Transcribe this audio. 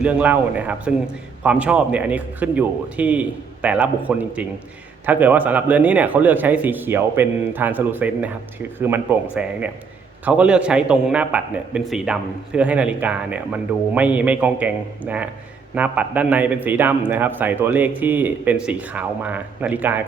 เรื่องเล่านะครับ ซึ่งความชอบเนี่ยอันนี้ขึ้นอยู่ที่แต่ละบุคคลจริง ๆ ถ้าเกิดว่าสำหรับเรือนนี้เนี่ยเขาเลือกใช้สีเขียวเป็น translucent นะครับคือมันโปร่งแสงเนี่ยเขาก็เลือกใช้ตรงหน้าปัดเนี่ยเป็นสีดำเพื่อให้นาฬิกาเนี่ยมันดูไม่กองแกงนะฮะหน้าปัดด้านในเป็นสีดำนะครับ ใส่ตัวเลขที่เป็นสีขาวมานาฬิกา